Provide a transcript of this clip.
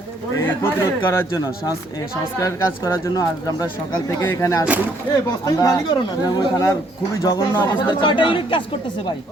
এই প্রতিরোধ করার জন্য, সংস্কারের কাজ করার জন্য আজ আমরা সকাল থেকে এখানে আসি। আমরা সোনাইমুড়ি থানার খুবই জঘন্য অবস্থা। কয়টা ইউনিট কাজ করতেছে ভাই?